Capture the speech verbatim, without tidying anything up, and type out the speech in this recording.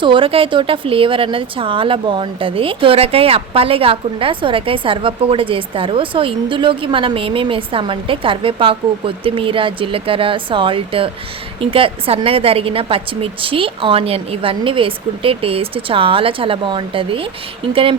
సోరకాయ తోట ఫ్లేవర్ అన్నది చాలా బాగుంటుంది. సోరకాయ అప్పాలే కాకుండా సొరకాయ సర్వప్పు కూడా చేస్తారు. సో ఇందులోకి మనం ఏమేమి వేస్తామంటే కరివేపాకు, కొత్తిమీర, జీలకర్ర, సాల్ట్, ఇంకా సన్నగా తరిగిన పచ్చిమిర్చి, ఆనియన్ ఇవన్నీ వేసుకుంటే టేస్ట్ చాలా చాలా బాగుంటుంది. ఇంకా నేను.